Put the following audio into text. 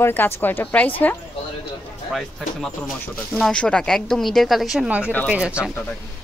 কাজ করে। এটা প্রাইস হয়? প্রাইস থাকছে মাত্র 900 টাকা। 900 টাকা, একদম ঈদের কালেকশন 900-তে পেয়ে যাচ্ছেন।